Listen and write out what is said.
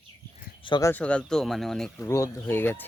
সকাল সকাল তো মানে অনেক রোদ হয়ে গেছে।